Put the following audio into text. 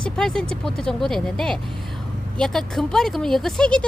18cm 포트 정도 되는데 약간 금발이 그러면 얘가 색이.